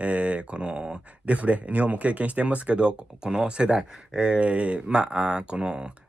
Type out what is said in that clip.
このデフレ、日本も経験してますけど、この世代、まあ、この、